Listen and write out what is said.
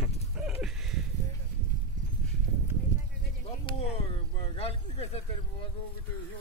बापू, घाल की कसं तरी बाबा.